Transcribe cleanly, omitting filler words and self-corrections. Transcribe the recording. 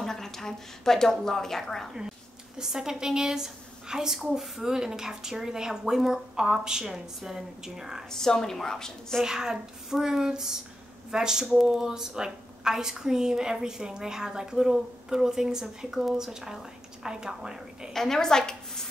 I'm not gonna have time, but don't lollygag around. The second thing is high school food in the cafeteria, they have way more options than junior high. So many more options. They had fruits, vegetables, like ice cream, everything. They had like little things of pickles, which I liked. I got one every day. And there was like